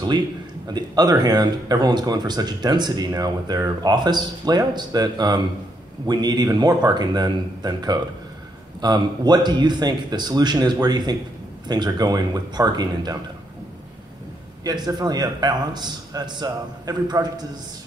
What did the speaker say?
On the other hand, everyone's going for such density now with their office layouts that we need even more parking than code. What do you think the solution is? Where do you think things are going with parking in downtown? Yeah, it's definitely a balance. That's every project is